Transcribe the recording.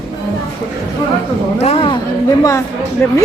Да, нема.